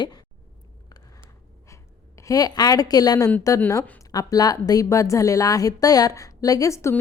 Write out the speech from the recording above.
हे ॲड केल्यानंतरनं आपला दहीभात झालेला आहे तयार. लगेच तुम्ही.